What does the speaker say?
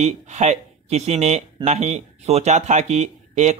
है। किसी ने नहीं सोचा था कि एक।